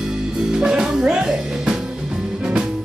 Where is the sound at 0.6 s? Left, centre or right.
Centre.